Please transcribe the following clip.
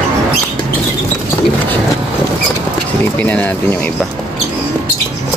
Silipin na natin yung iba.